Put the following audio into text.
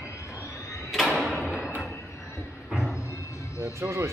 Przełożyłeś.